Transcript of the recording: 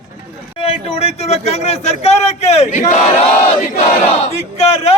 ಹೊಡೆಯುತ್ತಿರುವ ಕಾಂಗ್ರೆಸ್ ಸರ್ಕಾರಕ್ಕೆ ಧಿಕ್ಕಾರ.